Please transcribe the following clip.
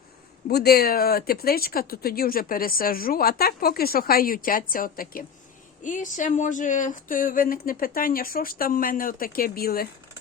Буде тепличка, то тоді вже пересаджу, а так поки що хай ютяться отаке. І ще, може, хто виникне питання, що ж там в мене отаке біле.